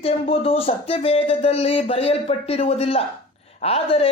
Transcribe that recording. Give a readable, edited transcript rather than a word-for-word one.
ಎಂಬುದು ಸತ್ಯವೇದದಲ್ಲಿ ಬರೆಯಲ್ಪಟ್ಟಿರುವುದಿಲ್ಲ. ಆದರೆ.